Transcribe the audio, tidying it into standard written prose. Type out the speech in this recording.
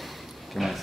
O que mais?